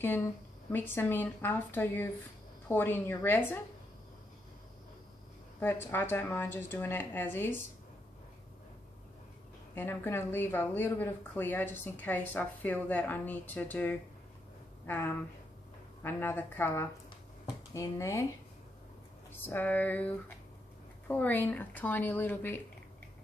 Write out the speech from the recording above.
Can mix them in after you've poured in your resin, but I don't mind just doing it as is. And I'm going to leave a little bit of clear just in case I feel that I need to do another color in there. So pour in a tiny little bit.